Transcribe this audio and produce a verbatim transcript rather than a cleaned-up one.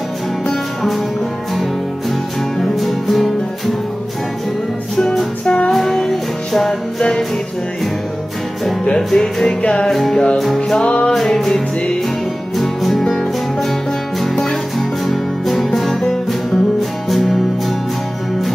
สุดท้ายฉันได้มีเธออยู่แต่เดินไปด้วยกันก็ขอให้มีจริง